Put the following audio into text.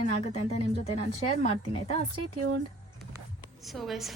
ಏನಾಗುತ್ತೆ ಅಂತ ನಿಮ್ಮ ಜೊತೆ ನಾನು ಶೇರ್ ಮಾಡ್ತೀನಿ, ಆಯಿತಾ? Stay tuned. So guys.